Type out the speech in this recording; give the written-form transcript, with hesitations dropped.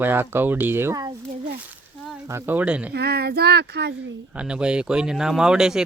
ભાઈ આ કવડી છે. આ કવડે ને? હા, જો આ ખાજરી. અને ભાઈ કોઈને નામ આવડે છે?